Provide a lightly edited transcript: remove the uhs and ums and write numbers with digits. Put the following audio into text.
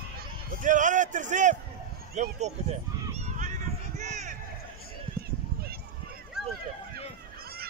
Аре, Терзиев! Гледай го толкова къде е.